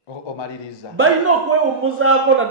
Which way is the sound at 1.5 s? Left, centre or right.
Right.